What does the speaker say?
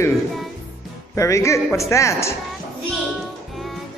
Very good. What's that? Z.